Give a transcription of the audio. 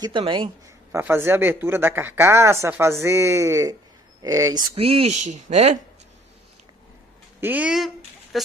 Aqui também, para fazer a abertura da carcaça, fazer squish, né? E